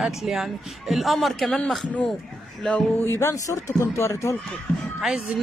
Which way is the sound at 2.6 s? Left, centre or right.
Centre.